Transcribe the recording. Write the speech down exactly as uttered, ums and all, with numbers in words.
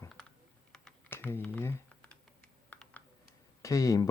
K의 K의.